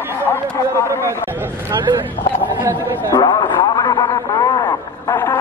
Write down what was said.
لو سامنے کہندے فیر۔